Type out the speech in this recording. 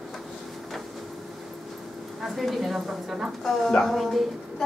Am scris bine, domn profesor, da? Da.